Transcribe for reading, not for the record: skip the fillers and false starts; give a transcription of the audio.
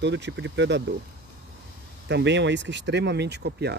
Todo tipo de predador. Também é uma isca extremamente copiada.